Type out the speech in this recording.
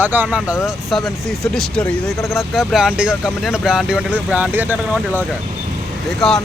ആ കാണുന്നുണ്ട്, അത് സെവൻ സീസ് ഡിസ്റ്റിലറി. ഇത് കിടക്കണൊക്കെ ബ്രാൻഡ് കമ്പനിയാണ്. ബ്രാൻഡ് വണ്ടികൾ, ബ്രാൻഡ് കയറ്റാൻ കിടക്കുന്ന വണ്ടികളൊക്കെ. ഈ കാണുന്ന.